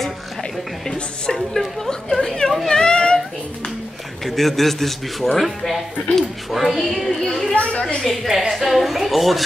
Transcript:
Hij is zenuwachtig, jongen. Kijk, dit is before. Before. Oh, het is